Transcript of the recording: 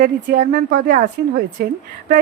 Chairman পদে আসীন হয়েছেন প্রায়।